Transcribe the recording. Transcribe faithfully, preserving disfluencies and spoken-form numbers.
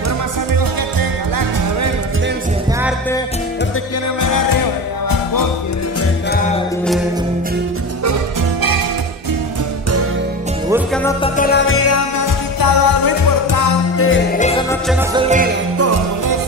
Por más amigos que tenga la caverna de enseñarte, no te quieren ver arriba y abajo quieren dejarte. Buscando tanto la vida me has quitado algo importante. Esa noche no se olvida como.